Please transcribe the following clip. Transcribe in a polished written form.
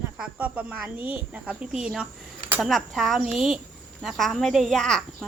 นะคะ ก็ประมาณนี้นะคะพี่ๆเนาะสำหรับเช้านี้นะคะ ไม่ได้ยากนะ